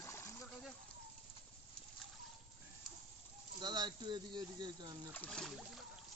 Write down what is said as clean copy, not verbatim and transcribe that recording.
দাদা একটু এদিকে এদিকে।